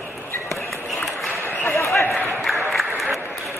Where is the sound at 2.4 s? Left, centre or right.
Centre.